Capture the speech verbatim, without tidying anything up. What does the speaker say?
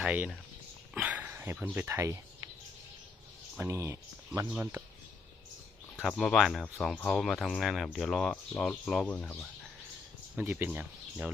ถนะครับ ให้เพิ่นไปไถ มานี่มันมัน ขับมาบ้านนะครับสองเพามาทำงานนะครับ เดี๋ยวรอรอรอเบิ่งครับว่า มันจะเป็นหยังเดี๋ยว